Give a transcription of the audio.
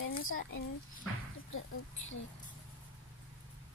Vende sig, inden det bliver udklækket.